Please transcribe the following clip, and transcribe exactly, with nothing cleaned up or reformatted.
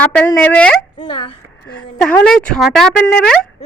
Apple নেবে? না, নেবে না। তাহলে এই ছটা আপেল নেবে?